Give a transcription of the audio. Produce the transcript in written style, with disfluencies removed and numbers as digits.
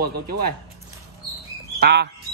Cô chú ơi. To.